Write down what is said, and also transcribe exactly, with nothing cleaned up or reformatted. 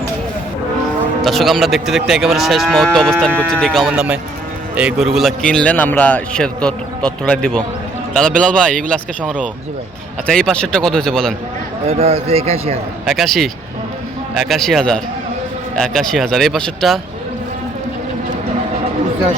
দর্শক, আমরা দেখতে দেখতে একেবারে শেষ মুহূর্তে অবস্থান করছি। দেখে কেমন দামে এই গরুগুলা কিনলেন, আমরা সে তথ্য- তথ্যটা দিব। তাহলে বেলাল ভাই, এগুলো আজকে সংগ্রহ? জি ভাই। আচ্ছা, এই পাশেরটা কত হয়েছে বলেন? এটা হচ্ছে একাশি হাজার। একাশি, একাশি হাজার, একাশি হাজার। এই পাশেরটা? পঁচাশি।